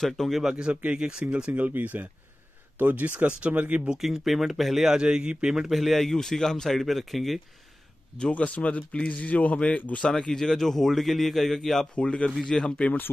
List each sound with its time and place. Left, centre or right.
0.3 s a man's voice: centre
0.6 s speech: right
1.5 s speech: right
4.0 s a man's voice: centre
4.9 s a man's voice: centre
5.7 s a man's voice: centre
8.3 s speech: left
10.0 s a man's voice: centre
11.9 s a man's voice: left